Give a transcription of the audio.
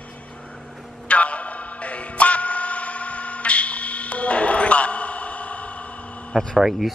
That's right, you